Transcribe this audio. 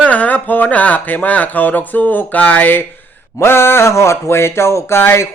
หาพ่อนาคให้มาเข้าดอกสู่กาย มาฮอดห้วยเจ้ากาย